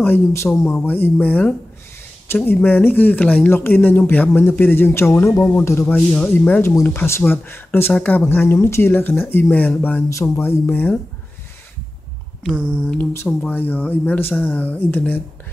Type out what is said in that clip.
ហើយខ្ញុំសូមវាយ email។ ចឹង email នេះគឺកន្លែង login ដែលខ្ញុំប្រាប់មិញនៅពេលដែលយើងចូលហ្នឹងបងប្អូនត្រូវទៅវាយ email ជាមួយនឹង password ដោយសារការបង្ហាញខ្ញុំនេះជាលក្ខណៈ email។ បាទខ្ញុំសូមវាយ email ខ្ញុំសូមវាយ email ដោយសារ internet។